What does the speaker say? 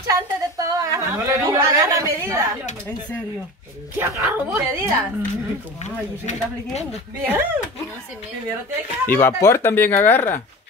Chante de todo, agarra medida. ¿En serio? ¿Qué agarro vos? Medida. Ay, sí me está afligiendo. Bien. Primero tiene que Y vapor también agarra.